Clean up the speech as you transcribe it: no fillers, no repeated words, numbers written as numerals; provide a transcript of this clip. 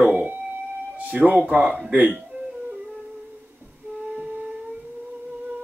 白岡玲。